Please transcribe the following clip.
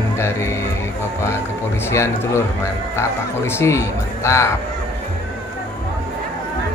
Dari Bapak Kepolisian itu lur, mantap Pak Polisi, mantap.